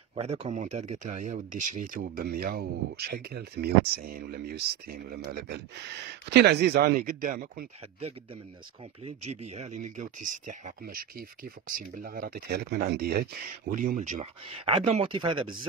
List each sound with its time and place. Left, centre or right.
0.1 s speech: right